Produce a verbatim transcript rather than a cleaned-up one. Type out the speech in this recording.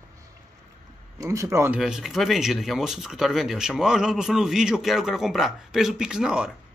Eu não sei pra onde, isso aqui foi vendido aqui, a moça do escritório vendeu. Chamou, ó, o João mostrou no vídeo, eu quero, eu quero comprar. Fez o Pix na hora.